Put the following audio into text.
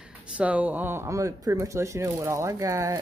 So I'm gonna pretty much let you know what all I got.